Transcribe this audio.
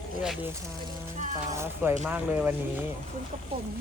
สวัสดีค่ะฟ้าสวยมากเลยวันนี้ คุณกระป๋อง